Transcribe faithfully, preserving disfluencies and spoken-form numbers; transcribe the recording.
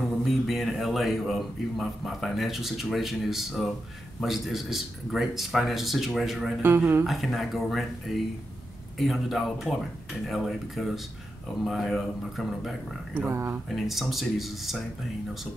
With me being in L A, um, even my, my financial situation is uh, much is, is a great financial situation right now. Mm-hmm. I cannot go rent a eight hundred dollar apartment in L A because of my uh, my criminal background, you know. Wow. And in some cities it's the same thing, you know. So.